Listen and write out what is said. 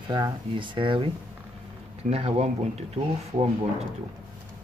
يساوي إنها 1.2 في 1.2.